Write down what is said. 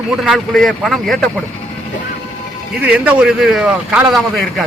3 நாளுக்குள்ளேயே பணம் ஏற்றப்படும். இது எந்த ஒரு இது காலதாமதம் இருக்காது.